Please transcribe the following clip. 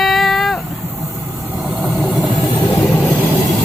ว